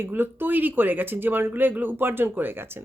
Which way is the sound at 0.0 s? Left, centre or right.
Right.